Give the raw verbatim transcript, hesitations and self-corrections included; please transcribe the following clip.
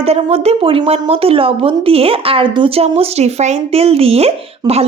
ময়দার মধ্যে পরিমাণ মতো লবণ দিয়ে আর দু চামচ রিফাইন তেল দিয়ে ভালো।